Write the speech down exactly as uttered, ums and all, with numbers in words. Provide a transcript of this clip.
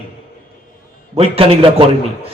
বৈজ্ঞানিকরা করেনি।